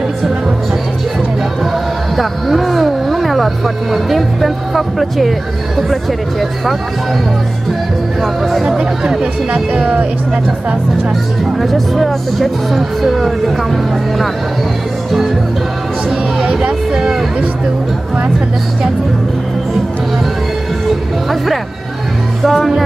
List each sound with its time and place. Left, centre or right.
2.1 s speech: centre
8.2 s speech: centre
8.6 s speech: centre
11.4 s speech: centre
15.0 s speech: centre
16.9 s speech: centre
22.4 s speech: centre